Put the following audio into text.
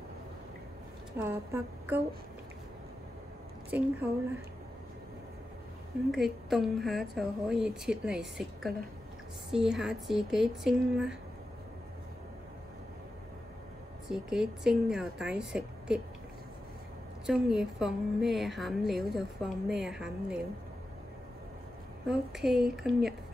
蘿蔔糕蒸好啦，咁佢凍下就可以切嚟食㗎啦。試下自己蒸啦，自己蒸又抵食啲。鍾意放咩餡料就放咩餡料。OK，今日。